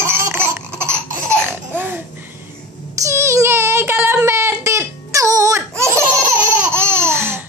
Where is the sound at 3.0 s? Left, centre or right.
Right.